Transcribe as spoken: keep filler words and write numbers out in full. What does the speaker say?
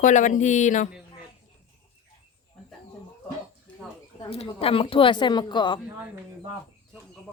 คนละวันทีเนาะ ตำมักถั่วใส่มะกอก